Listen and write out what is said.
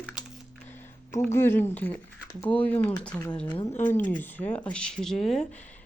Bu görüntü, bu yumurtaların ön yüzü aşırı.